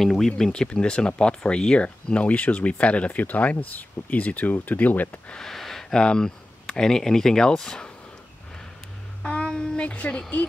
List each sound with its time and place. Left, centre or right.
0.0 s speech: centre; by 5.2 s left
5.3 s speech: centre
9.2 s a child's voice: centre